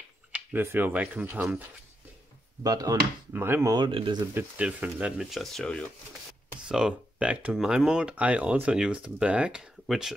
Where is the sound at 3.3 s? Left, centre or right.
Right.